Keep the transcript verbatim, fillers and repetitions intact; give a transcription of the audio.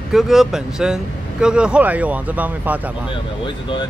哥哥本身，哥哥后来有往这方面发展吗？没有没有，我一直都在。